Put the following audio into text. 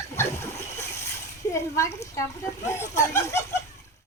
তেল মাখনি, শ্যাম্পু ট্যাম্পু কিছু করিনি।